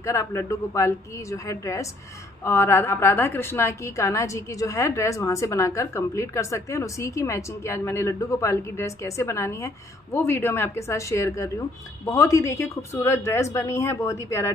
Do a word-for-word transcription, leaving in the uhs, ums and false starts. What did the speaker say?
कर आप लड्डू गोपाल की जो है ड्रेस और आप राधा कृष्णा की, कान्हा जी की जो है ड्रेस वहाँ से बनाकर कंप्लीट कर सकते हैं। और उसी की मैचिंग की आज मैंने लड्डू गोपाल की ड्रेस कैसे बनानी है वो वीडियो मैं आपके साथ शेयर कर रही हूँ। बहुत ही देखिए खूबसूरत ड्रेस बनी है, बहुत ही प्यारा।